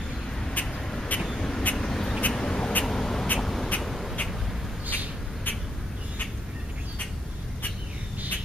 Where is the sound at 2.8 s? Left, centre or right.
Centre.